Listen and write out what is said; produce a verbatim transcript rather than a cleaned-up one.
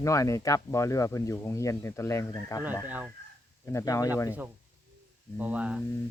น้อยนี่กลับบ่หรือว่าเพิ่นอยู่โรงเรียนถึงตอนแลงเพิ่นจังกลับบ่ ไปเอา เพิ่นน่ะไปเอาอยู่บ่นี่ ส่ง เพราะว่า อืม